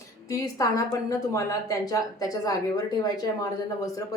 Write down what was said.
ती स्थानापन्न तुम्हाला त्याच्या जागेवर ठेवायची आहे. महाराजांना वस्त्र.